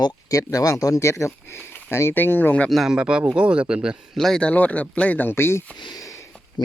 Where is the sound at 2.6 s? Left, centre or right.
Centre.